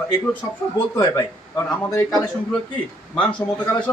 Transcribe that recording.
এগুলো সবসময় বলতে হয় ভাই, কারণ আমাদের এই কালেকশনগুলো কি মানসম্মত কালেকশন।